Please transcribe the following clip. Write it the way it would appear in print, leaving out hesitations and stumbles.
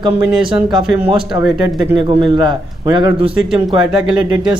Combination काफ़ी most awaited देखने को मिल रहा है। वहीं अगर दूसरी टीम क्वेटा ग्लेडिएटर्स।